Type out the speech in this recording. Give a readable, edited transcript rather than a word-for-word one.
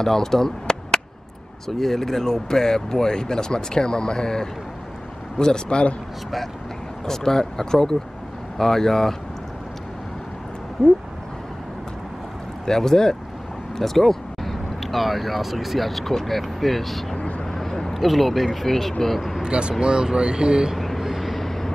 Down my stomach. So yeah, look at that little bad boy. He better smack this camera on my hand. Was that a spider? Spat. A spat? A croaker? All right, y'all. Whoop. That was that. Let's go. All right, y'all. So you see I just caught that fish. It was a little baby fish, but got some worms right here.